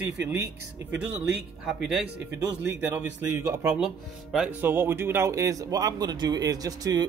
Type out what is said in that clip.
See if it leaks. If it doesn't leak, happy days. If it does leak, then obviously you've got a problem, right? So what we do now is, what I'm going to do is just to